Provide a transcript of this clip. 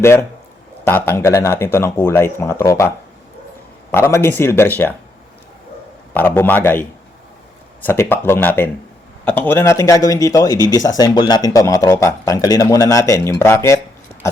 Tatanggalan natin to ng kulay, mga tropa. Para maging silver siya. Para bumagay sa tipaklong natin. At ang una natin gagawin dito, i-disassemble natin to, mga tropa. Tanggalin na muna natin yung bracket.